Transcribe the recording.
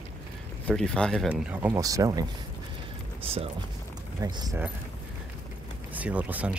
35 and almost snowing. So nice to see a little sunshine.